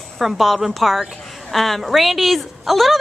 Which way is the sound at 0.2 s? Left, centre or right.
Centre.